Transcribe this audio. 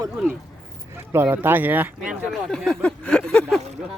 รุ่นนี้ หลอดตาแห แม่น จะหลอดแห